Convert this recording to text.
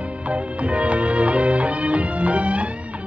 (no speech)